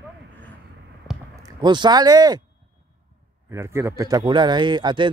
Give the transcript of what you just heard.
González. El arquero espectacular ahí, atento.